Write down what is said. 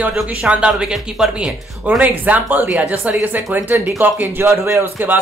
और जो कि शानदार विकेट कीपर भी हैं। उन्होंने एग्जाम्पल दिया जिस तरीके से Quinton de Kock injured हुए और उसके बाद।